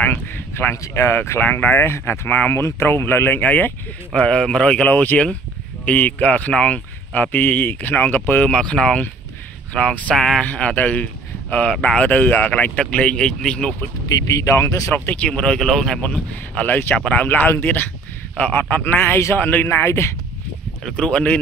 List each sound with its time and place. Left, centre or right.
0.0 s speech: left
1.4 s speech: left
2.5 s speech: left
4.1 s speech: centre
4.8 s speech: left
8.5 s speech: centre
10.1 s speech: centre
10.5 s speech: left
14.0 s speech: left
15.0 s speech: centre
16.0 s speech: left
18.5 s speech: left
19.4 s speech: left
20.9 s speech: centre